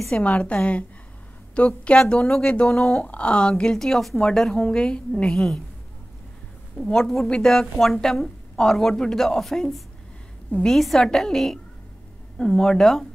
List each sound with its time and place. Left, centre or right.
0.1 s a woman's voice: centre
3.0 s speech: left
6.8 s a woman's voice: centre